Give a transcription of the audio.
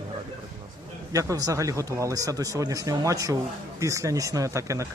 Грати проти нас. Як ви взагалі готувалися до сьогоднішнього матчу після нічної атаки на